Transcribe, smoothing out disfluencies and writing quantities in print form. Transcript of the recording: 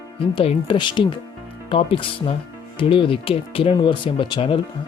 ಇಂಥ interesting ಟಾಪಿಕ್ಸ್ನ ತಿಳಿಯೋದಕ್ಕೆ Kiran works ಎಂಬ ಚಾನಲ್ನ.